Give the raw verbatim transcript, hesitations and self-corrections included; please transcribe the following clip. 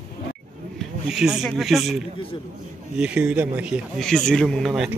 Екі жүз, екі жүз елу. Екеуі де, мәке, екі жүз елу мыңнан айтылып.